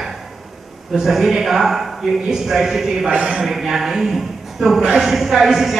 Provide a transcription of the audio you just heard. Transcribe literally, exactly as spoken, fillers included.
तो सभी ने कहा कि इस प्रायश्चित के बारे में हमें ज्ञान नहीं है। तो प्रायश्चित का इस।